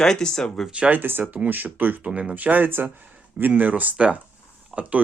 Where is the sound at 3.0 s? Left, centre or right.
Right.